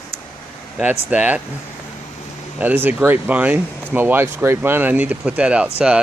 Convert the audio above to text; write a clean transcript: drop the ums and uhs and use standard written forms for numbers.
That's that. That is a grapevine. It's my wife's grapevine. I need to put that outside.